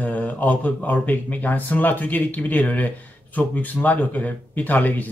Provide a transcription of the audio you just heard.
Avrupa'ya gitmek, yani sınırlar Türkiye'deki gibi değil, öyle çok büyük sınırlar yok, öyle bir tarlaya.